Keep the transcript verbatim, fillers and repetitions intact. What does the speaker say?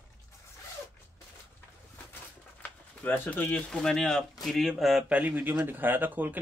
वैसे तो ये इसको मैंने आपके लिए पहली वीडियो में दिखाया था खोल के।